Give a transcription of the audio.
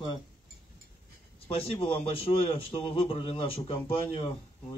Спасибо вам большое, что вы выбрали нашу компанию.